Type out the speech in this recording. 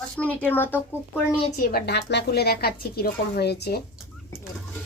10 মিনিটের মতো কুক করে নিয়েছি। এবার ঢাকনা খুলে দেখাচ্ছি কীরকম হয়েছে।